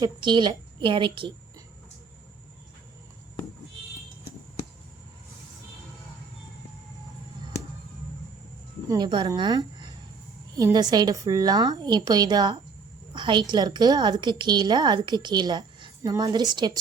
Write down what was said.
Step கீழே இறக்கி இங்கே பாருங்கள், இந்த சைடு ஃபுல்லாக இப்போ இது ஹைட்டில் இருக்குது, அதுக்கு கீழே, அதுக்கு கீழே, இந்த மாதிரி ஸ்டெப்.